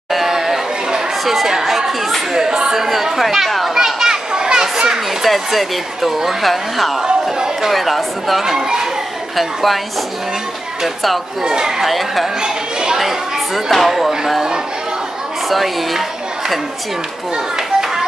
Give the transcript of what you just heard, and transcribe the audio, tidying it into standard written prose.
谢谢 iKids，生日快到了，我孙女在这里读很好，各位老师都很关心的照顾，还很指导我们，所以很进步。